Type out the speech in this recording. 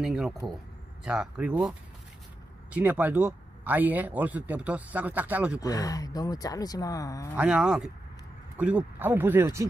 남겨놓고. 자, 그리고 진해빨도 아예 어렸을 때부터 싹을 딱 잘라줄 거예요. 아, 너무 자르지 마. 아니야. 그리고 한번 보세요.